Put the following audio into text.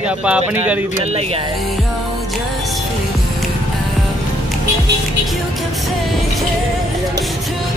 آپاں اپنی کری دی۔ It all just figured out. You can fake it through.